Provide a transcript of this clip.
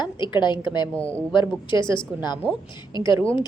ఇక్కడ ఇంకా మేము ఊబర్ బుక్ చేసేసుకున్నాము. ఇంకా రూమ్కి.